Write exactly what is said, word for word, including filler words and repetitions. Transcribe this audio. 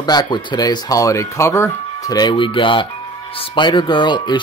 Back with today's holiday cover. Today we got Spider-Girl.